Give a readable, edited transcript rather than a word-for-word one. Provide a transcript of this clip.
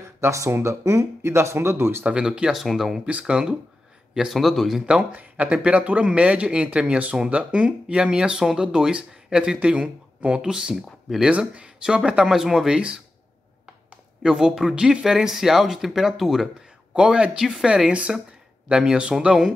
Da sonda 1 e da sonda 2. Tá vendo aqui a sonda 1 piscando e a sonda 2. Então, a temperatura média entre a minha sonda 1 e a minha sonda 2 é 31,5, beleza? Se eu apertar mais uma vez, eu vou para o diferencial de temperatura. Qual é a diferença da minha sonda 1